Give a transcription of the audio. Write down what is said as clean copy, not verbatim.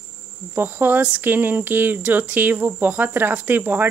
बहुत स्किन इनकी जो थी वो बहुत रफ थी, बहुत।